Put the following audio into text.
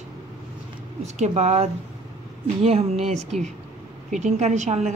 उसके बाद ये हमने इसकी फिटिंग का निशान लगा।